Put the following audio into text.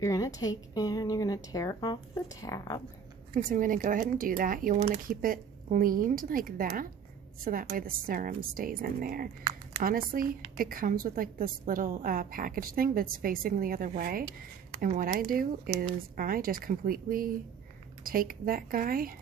You're going to take and you're going to tear off the tab. And so I'm going to go ahead and do that. You'll want to keep it leaned like that, so that way the serum stays in there. Honestly, it comes with like this little package thing, but it's facing the other way. And what I do is I just completely take that guy.